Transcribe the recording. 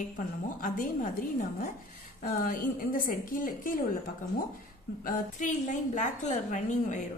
பண்ணமோ அதே மாதிரி நம்ம இந்த சைடு கீழே உள்ள பக்கமும் 3 line black colour running wire.